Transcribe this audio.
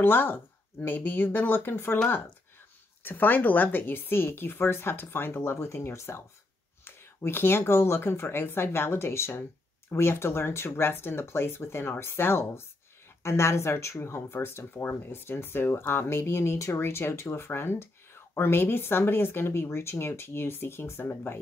Love. Maybe you've been looking for love. To find the love that you seek, you first have to find the love within yourself. We can't go looking for outside validation. We have to learn to rest in the place within ourselves. And that is our true home first and foremost. And so maybe you need to reach out to a friend, or maybe somebody is going to be reaching out to you seeking some advice.